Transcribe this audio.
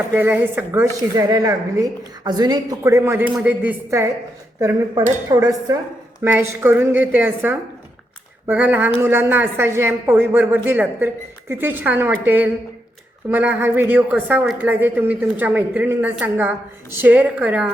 आपल्याला हे सगळं शिजायला लागली. अजूनही तुकडे मध्ये मध्ये दिसत आहेत, तर मी परत थोडंसं मॅश करून घेते असं. बघा, लहान मुलांना असा जॅम पोळीबरोबर दिला तर किती छान वाटेल. तुम्हाला हा व्हिडिओ कसा वाटला ते तुम्ही तुमच्या मैत्रिणींना सांगा, शेअर करा.